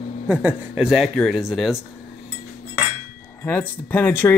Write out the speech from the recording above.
As accurate as it is. That's the